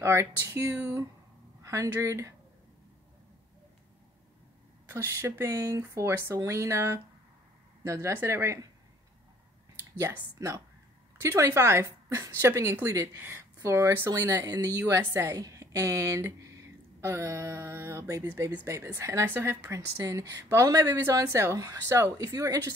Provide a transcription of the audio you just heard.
Are 200 plus shipping for Selena. No, did I say that right? Yes. No. 225 shipping included for Selena in the USA. And babies, babies, babies. And I still have Princeton, but all of my babies are on sale. So if you are interested